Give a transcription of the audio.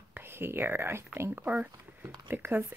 Here, I think, or because